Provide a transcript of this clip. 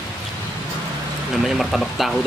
Namanya martabak tahu.